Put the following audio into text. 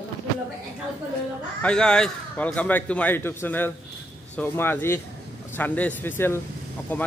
Hi guys, welcome back to my YouTube channel. So মই আজি Sunday special অকণমান।